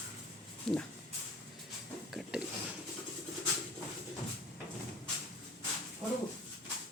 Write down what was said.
ഇതാ കട്ടിൽ.